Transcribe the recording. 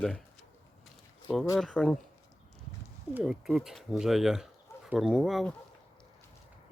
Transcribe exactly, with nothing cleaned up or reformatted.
Поверхонь. І отут вже я формував.